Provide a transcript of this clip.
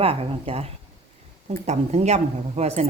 ว่าค่ะน้องจ๋า ทั้งตำทั้งยำค่ะเพราะว่าใส่